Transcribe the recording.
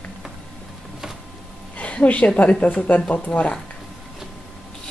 Už je tady zase ten potvorák.